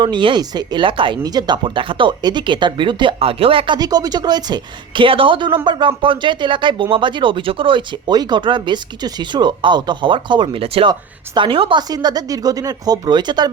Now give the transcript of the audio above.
নিয়েই সে এলাকায় নিজের দাপট দেখাতো। এদিকে তার বিরুদ্ধে আগেও একাধিক অভিযোগ রয়েছে। খেয়াদহ 2 নম্বর গ্রাম পঞ্চায়েত এলাকায় বোমাবাজির অভিযোগও রয়েছে। ওই ঘটনায় বেশ কিছু শিশুরও আহত হওয়ার খবর মিলেছিল। স্থানীয় বাসিন্দাদের দীর্ঘদিনের ক্ষোভ রয়েছে তার।